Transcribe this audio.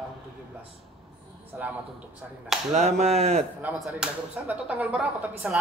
Tahun 17. Selamat untuk Sarindah. Selamat. Selamat Sarindah Group. Saya nggak tahu tanggal berapa, tapi selamat.